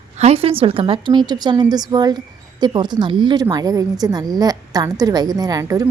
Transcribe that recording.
Hi friends, welcome back to my YouTube channel Indu's world. ഇത് പുറത്ത് നല്ലൊരു മഴ കഴിഞ്ഞിട്ട് നല്ല തണുത്തൊരു വൈകുന്നേരമാണ് കേട്ടോ. ഒരു